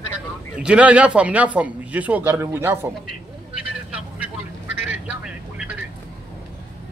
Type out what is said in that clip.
Général, n y'a faamu, n y'a faamu. Je suis au garde-vous, n y'a faamu. Libérer sisan, minnu b'i bolo, libérer, i y'a mɛn, i b'u libérer.